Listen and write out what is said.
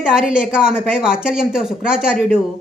దారి లేక ఆమెపై వాత్సల్యంతో శుక్రాచార్యుడు.